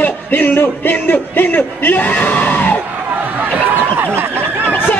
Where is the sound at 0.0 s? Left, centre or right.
Left.